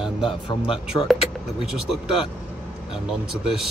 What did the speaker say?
And that from that truck that we just looked at, and onto this.